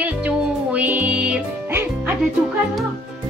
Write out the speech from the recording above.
Cuil. Ada juga loh.